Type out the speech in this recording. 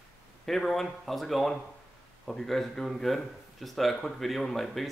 Hey everyone, how's it going? Hope you guys are doing good. Just a quick video in my